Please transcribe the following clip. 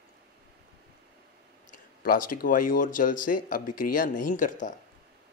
Plastic वायु और जल से अभिक्रिया नहीं करता।